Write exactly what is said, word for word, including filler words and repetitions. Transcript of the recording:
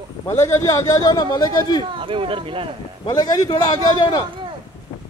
मलाइका जी आगे आ जाओ ना, मलाइका जी। अबे उधर मिला ना। मलाइका जी थोड़ा आगे आ जाओ ना।